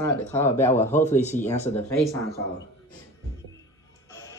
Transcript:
The call back. Well, hopefully she answered the FaceTime call.